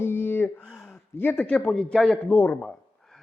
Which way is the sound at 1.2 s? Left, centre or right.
Left.